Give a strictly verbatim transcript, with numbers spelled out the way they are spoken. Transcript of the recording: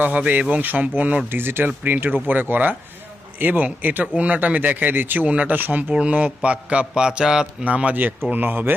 হবে এবং সম্পূর্ণ ডিজিটাল প্রিন্টের উপরে করা। এবং এটার ওড়নাটা আমি দেখাই দিচ্ছি। ওড়নাটা সম্পূর্ণ পাক্কা পাঁচাত নামাজি একটা ওড়না হবে।